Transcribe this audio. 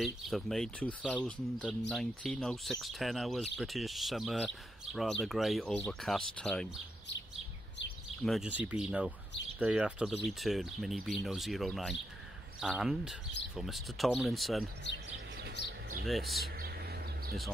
8th of May 2019, 06:10 hours, British summer, rather grey, overcast time. Emergency Beano, day after the return, Mini Beano 09. And for Mr. Tomlinson, this is on.